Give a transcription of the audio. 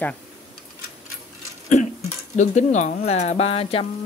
Cần. Đường kính ngọn là 300.